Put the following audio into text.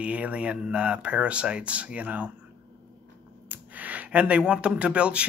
alien parasites, you know. And they want them to build